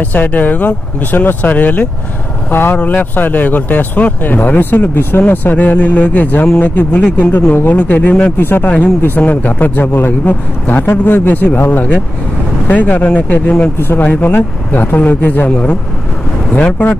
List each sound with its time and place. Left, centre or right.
0.0 s speech: left
2.5 s speech: left
13.7 s speech: left
14.0 s speech: left
14.3 s speech: left